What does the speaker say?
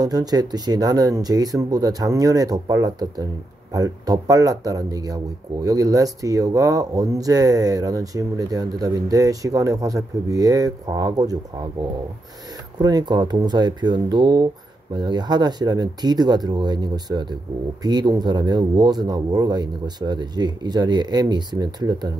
전체의 뜻이 나는 제이슨보다 작년에 더 빨랐다라는 얘기하고 있고, 여기 last year가 언제라는 질문에 대한 대답인데 시간의 화살표 위에 과거죠, 과거. 그러니까 동사의 표현도 만약에 하다시라면 did가 들어가 있는 걸 써야 되고 비동사라면 was나 were가 있는 걸 써야 되지, 이 자리에 am이 있으면 틀렸다는.